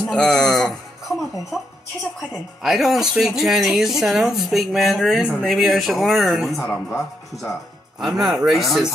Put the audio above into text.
I don't speak Chinese. I don't speak Mandarin. Maybe I should learn. 좋은 사람과 투자. I'm not racist.